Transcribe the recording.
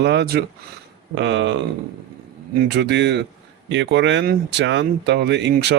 যদি ইয়ে করেন চান তাহলে।